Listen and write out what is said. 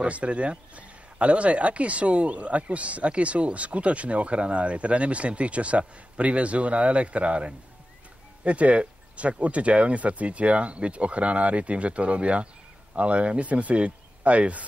Prostredia. Ale ozaj, akí sú skutoční ochranári? Teda nemyslím tých, čo sa privezujú na elektráreň. Viete, však určite aj oni sa cítia byť ochranári tým, že to robia, ale myslím si aj